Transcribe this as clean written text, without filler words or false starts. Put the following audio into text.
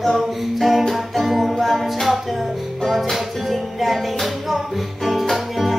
ตรงใจมันตะโกนว่ามันชอบเธอพอเจอจริงๆได้แต่ยิ่งงงให้ทำยังไง